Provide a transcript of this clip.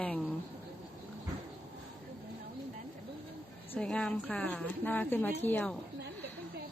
ง สวยงามค่ะ น่าขึ้นมาเที่ยว